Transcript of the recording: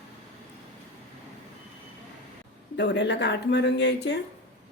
दोऱ्याला गाठ मारून घ्यायचे.